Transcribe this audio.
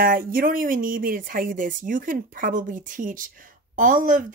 You don't even need me to tell you this. You can probably teach all of